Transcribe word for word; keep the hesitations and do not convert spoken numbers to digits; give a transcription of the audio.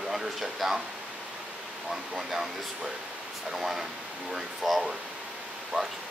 Under his check down. I want him going down this way. I don't want him luring forward. Watch.